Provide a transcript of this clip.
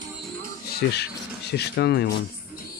Все штаны вон.